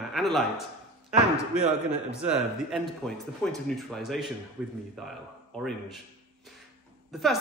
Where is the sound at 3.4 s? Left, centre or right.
Centre.